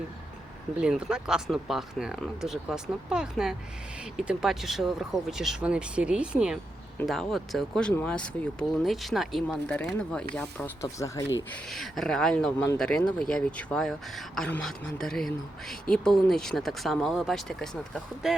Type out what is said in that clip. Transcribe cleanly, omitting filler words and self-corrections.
Блін, вона класно пахне, вона дуже класно пахне. І тим паче, що враховуючи, що вони всі різні, да, от кожен має свою: полунична і мандаринова. Я просто взагалі реально в мандаринову я відчуваю аромат мандарину. І полунична так само, але бачите, якась вона така.